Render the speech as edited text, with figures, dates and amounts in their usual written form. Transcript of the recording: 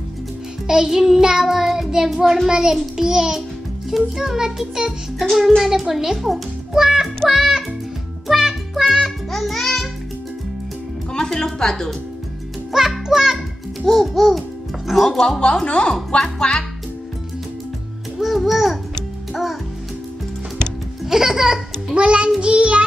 Es un nabo de forma de pie. Es un tomatito de forma de conejo. ¡Cuac, cuac! ¡Cuac, cuac! Mamá. ¿Cómo hacen los patos? ¡Cuac, cuac! No, guau, guau, no. Cuac, cuac. Guau, guau. Oh. Volandía.